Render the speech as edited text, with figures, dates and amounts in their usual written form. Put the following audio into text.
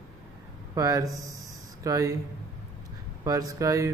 Fire Sky. Fire Sky.